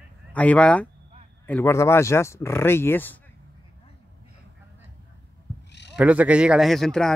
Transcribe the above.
Ahí va el guardavallas, Reyes. Pelota que llega al eje central.